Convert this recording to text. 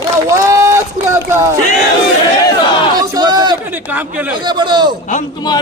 आवाज कुणाचा? शिवसैनिकांनी काम केलं. आगे बढ़ो. हम तुम्हारे.